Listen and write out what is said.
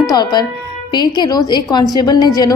तौर पर पीर के रोज एक कांस्टेबल ने जेलों।